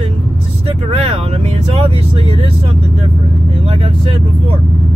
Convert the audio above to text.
To stick around. I mean, it's obviously it is something different. And like I've said before,